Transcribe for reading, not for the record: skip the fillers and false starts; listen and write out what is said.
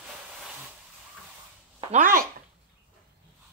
น้อย